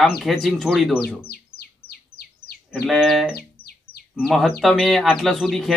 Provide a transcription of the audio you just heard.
આમ ખેંચીને છોડી દો છો, એટલે મહત્તમ એ આટલા સુધી.